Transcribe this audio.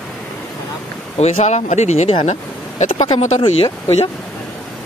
Oke, salam. Adi dinya di handap. Eta pakai motor nu ieu, Ujang.